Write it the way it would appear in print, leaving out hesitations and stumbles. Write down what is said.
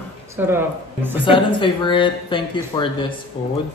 Sarap. Poseidon's favorite, thank you for this food.